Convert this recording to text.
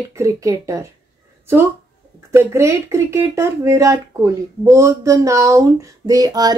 Cricketer. So the great cricketer Virat Kohli, both the noun, they are